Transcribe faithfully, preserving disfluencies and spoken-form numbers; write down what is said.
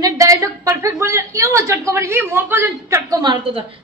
અને dialog perfect બોલી, એવો ચટકો મારી, એ મોકો જ ચટકો મારતો હતો.